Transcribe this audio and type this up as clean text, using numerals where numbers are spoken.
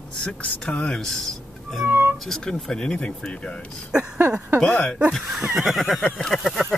6 times and just couldn't find anything for you guys. But.